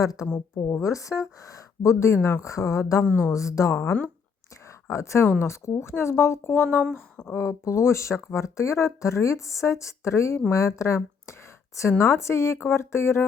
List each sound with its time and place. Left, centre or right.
0.0 s a woman's voice: left